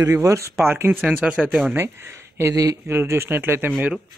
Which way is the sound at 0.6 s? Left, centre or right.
Right.